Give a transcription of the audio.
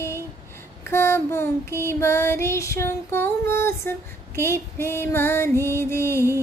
ख्वाबों की बारिशों को मौसम के पैमाने दे।